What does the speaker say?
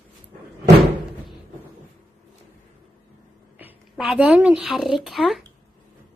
بعدين بنحركها.